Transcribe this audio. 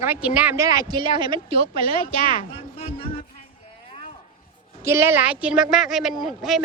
ก็ไปกินน้ำได้อล่ะกินแล้วให้มันจุกไปเลยจ้า กินหลายๆกินมากๆให้มัน